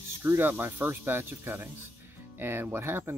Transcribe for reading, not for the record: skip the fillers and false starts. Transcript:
Screwed up my first batch of cuttings, and what happened